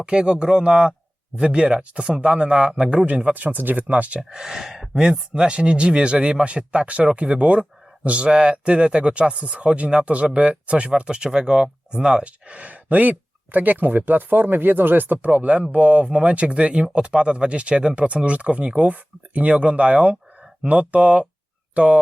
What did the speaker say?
Grona wybierać. To są dane na grudzień 2019. Więc no ja się nie dziwię, jeżeli ma się tak szeroki wybór, że tyle tego czasu schodzi na to, żeby coś wartościowego znaleźć. No i tak jak mówię, platformy wiedzą, że jest to problem, bo w momencie, gdy im odpada 21% użytkowników i nie oglądają, no to